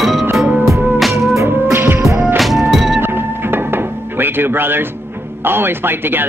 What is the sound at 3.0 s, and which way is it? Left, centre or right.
Music, right.